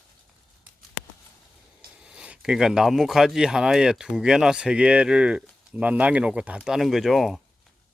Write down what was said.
그러니까 나무 가지 하나에 두 개나 세 개를만 남겨놓고 다 따는 거죠.